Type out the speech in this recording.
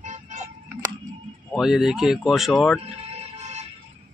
और ये देखिए एक और शॉट।